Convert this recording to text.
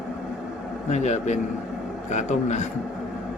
น่าจะเป็นกาต้มน้ำ